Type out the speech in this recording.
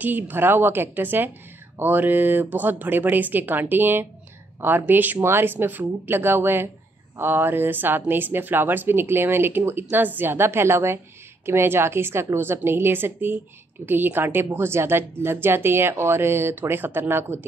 ही भरा हुआ कैक्टस है और बहुत बड़े बड़े इसके कांटे हैं और बेशुमार इसमें फ्रूट लगा हुआ है और साथ में इसमें फ्लावर्स भी निकले हुए हैं, लेकिन वो इतना ज़्यादा फैला हुआ है कि मैं जाके इसका क्लोज़अप नहीं ले सकती क्योंकि ये कांटे बहुत ज़्यादा लग जाते हैं और थोड़े ख़तरनाक होते हैं।